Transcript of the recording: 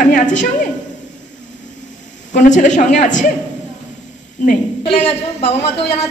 আমি আছি সঙ্গে? কোনো ছেলের সঙ্গে আছে? নেই। চলে গেছো, বাবা মাকেও জানাতে।